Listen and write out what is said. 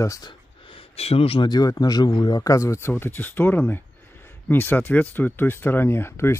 Даст. Все нужно делать на живую. Оказывается, вот эти стороны не соответствуют той стороне. То есть